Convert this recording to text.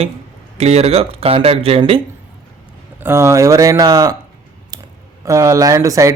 క్లియర్గా కాంటాక్ట్ చేయండి. ఎవరైనా ల్యాండ్ సైట్.